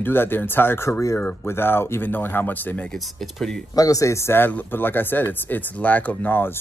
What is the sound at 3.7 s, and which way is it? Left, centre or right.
Speech, left.